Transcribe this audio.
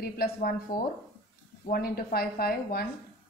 3 plus 1 4, 1 into 5 5, 1.